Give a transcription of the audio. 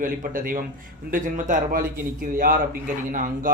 வழிபட்ட தெய்வம். இந்த ஜென்மத்தை அருள்பாலிக்க நிற்கிறது யார் அப்படின்னு கேட்டிங்கன்னா.